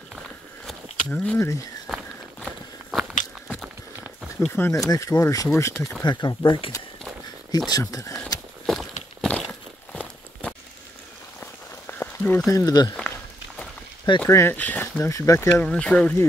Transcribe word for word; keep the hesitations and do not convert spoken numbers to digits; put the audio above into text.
Alrighty. Let's go find that next water source, take a pack off break and heat something. North end of the Peck Ranch. Now she's back out on this road here.